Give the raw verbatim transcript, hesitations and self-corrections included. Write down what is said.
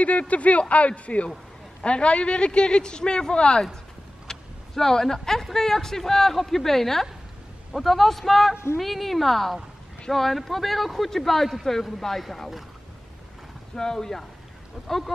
Er te veel uitviel. En ga je weer een keer ietsjes meer vooruit. Zo, en dan echt reactie vragen op je benen, hè? Want dat was maar minimaal. Zo, en dan probeer ook goed je buitenteugel erbij te houden. Zo, ja. Want ook al